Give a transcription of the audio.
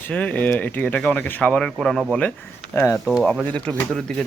এটাকে অনেকে সাভারের কোরআনও বলে। হ্যাঁ, তো আমরা যদি একটু ভেতরের দিকে।